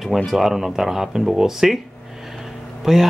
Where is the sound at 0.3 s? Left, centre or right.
Centre.